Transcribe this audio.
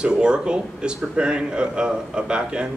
So Oracle is preparing a back end.